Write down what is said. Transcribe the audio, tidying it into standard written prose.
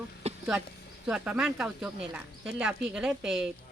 สวดประมาณ9จบนี่ล่ะเสร็จแล้วพี่ก็เลยไป